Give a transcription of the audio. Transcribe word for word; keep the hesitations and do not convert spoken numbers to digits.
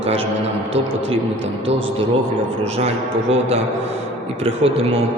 Кажемо, нам то потрібно, там то, здоров'я, врожай, погода. І приходимо.